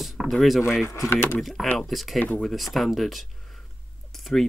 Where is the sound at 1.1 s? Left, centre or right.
Left.